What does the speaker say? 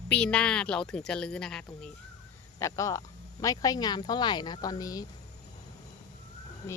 ปีหน้าเราถึงจะรื้อนะคะ ตรงนี้ แต่ก็ไม่ค่อยงามเท่าไหร่นะตอนนี้